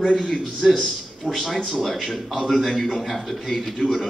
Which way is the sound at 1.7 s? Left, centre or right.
Centre.